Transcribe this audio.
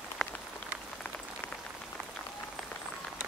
(no speech)